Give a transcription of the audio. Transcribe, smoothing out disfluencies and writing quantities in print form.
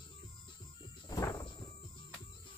(no speech)